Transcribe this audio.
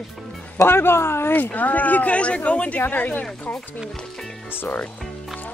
Bye-bye. You guys are going together. You conked me with the camera. Sorry.